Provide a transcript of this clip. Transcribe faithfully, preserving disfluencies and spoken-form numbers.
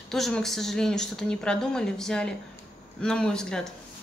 Тоже мы, к сожалению, что-то не продумали, взяли, на мой взгляд,